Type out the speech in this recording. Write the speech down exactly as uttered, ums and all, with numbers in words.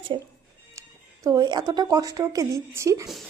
আছে? তো এতটা কষ্ট ওকে দিচ্ছি।